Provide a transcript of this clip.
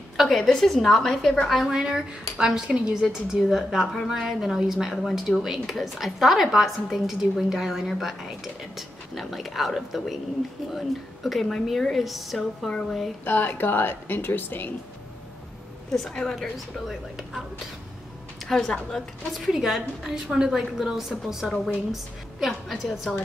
Okay, this is not my favorite eyeliner, but I'm just gonna use it to do that part of my eye, and then I'll use my other one to do a wing, because I thought I bought something to do winged eyeliner, but I didn't. And I'm like out of the wing one. Okay, my mirror is so far away. That got interesting. This eyeliner is literally like out. How does that look? That's pretty good. I just wanted like little simple subtle wings. Yeah, I'd say that's solid.